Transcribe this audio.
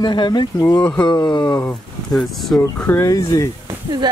The hammock? Whoa, that's so crazy. Is that